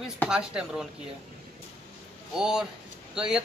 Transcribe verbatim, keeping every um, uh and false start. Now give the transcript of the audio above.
Fast time run की है। और तो ये।